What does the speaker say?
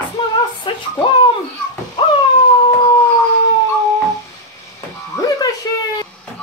Мы вас сачком. Вытащи!